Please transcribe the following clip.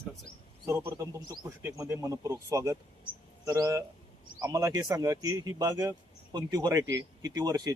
सर्वप्रथम तुमचं कृषीटेकमध्ये मनपूर्वक स्वागत. तर आम्हाला हे सांगा की ही बाग कोणती व्हरायटी आहे, किती वर्षाची?